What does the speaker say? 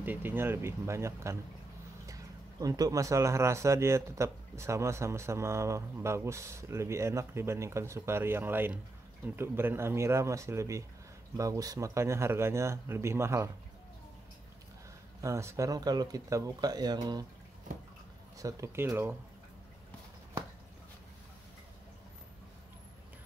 Kuantitinya lebih banyak kan. Untuk masalah rasa dia tetap sama-sama bagus, lebih enak dibandingkan Sukari yang lain. Untuk brand Amira masih lebih bagus, makanya harganya lebih mahal. Nah, sekarang kalau kita buka yang 1 kilo.